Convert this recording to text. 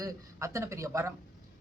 அத்தனை பெரிய வரம்.